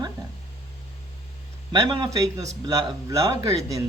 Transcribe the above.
May mga fake news vlogger din.